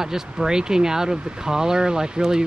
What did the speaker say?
Just breaking out of the collar, like really